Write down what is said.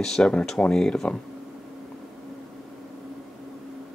27 or 28 of them.